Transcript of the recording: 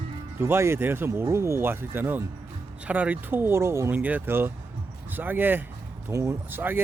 두바이에 대해서 모르고 왔을 때는 차라리 투어로 오는 게 더 싸게.